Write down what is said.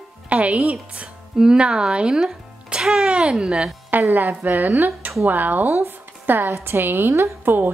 8, 9, 10, 11, 12, 13, 14,